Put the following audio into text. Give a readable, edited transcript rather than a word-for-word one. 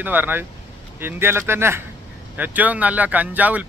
എന്ന് പറഞ്ഞത് ഇന്ത്യയിലെ തന്നെ ഏറ്റവും നല്ല കഞ്ചാവ്.